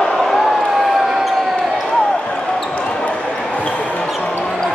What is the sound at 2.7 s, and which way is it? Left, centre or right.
Basketball bounce, left.